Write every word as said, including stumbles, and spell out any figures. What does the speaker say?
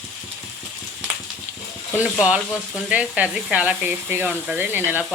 కొన్ని పాలు పోసుకుంటే కర్రీ చాలా టేస్టీగా ఉంటుంది. నేను ఇలా.